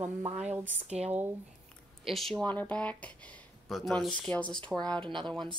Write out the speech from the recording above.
A mild scale issue on her back. But one of the scales is tore out, another one's